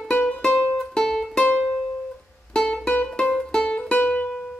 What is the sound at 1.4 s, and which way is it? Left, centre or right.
Music, centre.